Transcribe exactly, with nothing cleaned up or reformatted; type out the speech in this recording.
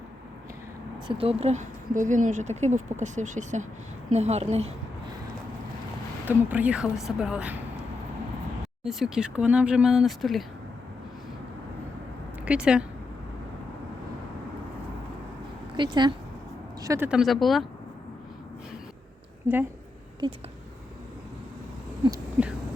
Це добре, бо він уже такий був покосившийся, негарний. Тому приїхали, забрали. Цю кішку, вона вже в мене на столі. Киця. Киця, що ти там забула? Де? Кицька.